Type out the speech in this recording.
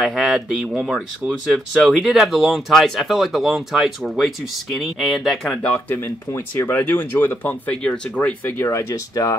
I had the Walmart exclusive. So he did have the long tights. I felt like the long tights were way too skinny, and that kind of docked him in points here. But I do enjoy the Punk figure. It's a great figure. I just